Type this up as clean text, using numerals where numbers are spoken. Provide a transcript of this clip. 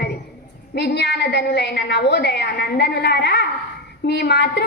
విజ్ఞానధనులైన నవోదయ నందనులారా, మీ మాతృ.